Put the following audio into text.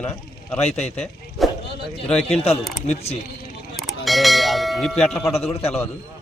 రైతు అయితే 20 క్వింటాలు మిర్చి, మరి అది నిప్పు ఎట్లా పడ్డది కూడా తెలియదు.